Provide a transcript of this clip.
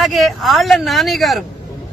అలాగే ఆళ్ల నాని గారు.